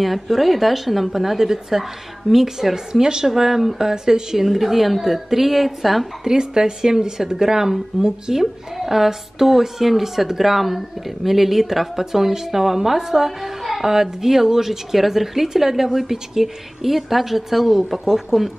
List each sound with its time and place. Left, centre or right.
0.0 s speech: centre
6.2 s a woman's voice: right